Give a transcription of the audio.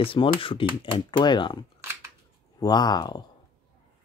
Small shooting and toy gun. Wow.